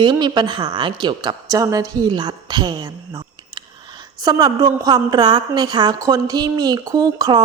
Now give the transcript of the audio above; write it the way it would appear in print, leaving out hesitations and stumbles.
รือมีปัญหาเกี่ยวกับเจ้าหน้าที่รัฐแทนเนาะ สำหรับดวงความรักนะคะ คนที่มีคู่คร